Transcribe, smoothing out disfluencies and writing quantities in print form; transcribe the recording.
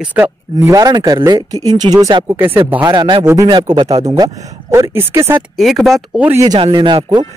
इसका निवारण कर ले कि इन चीज़ों से आपको कैसे बाहर आना है, वो भी मैं आपको बता दूंगा। और इसके साथ एक बात और ये जान लेना आपको।